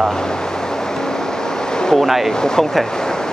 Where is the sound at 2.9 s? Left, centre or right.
Left.